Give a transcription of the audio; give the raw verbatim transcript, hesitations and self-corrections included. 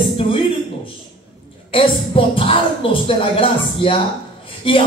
Destruirnos, es botarnos de la gracia y